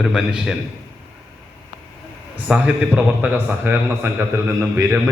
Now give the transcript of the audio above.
ഒരു മനുഷ്യൻ സാഹിത്യ പ്രവർത്തക സഹകരണ സംഘത്തിൽ നിന്നും.